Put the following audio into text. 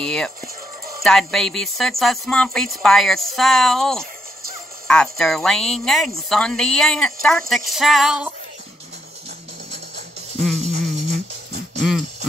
That babysits a small feets by herself after laying eggs on the Antarctic shelf.